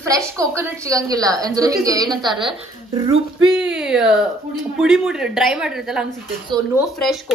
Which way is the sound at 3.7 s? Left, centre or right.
Centre.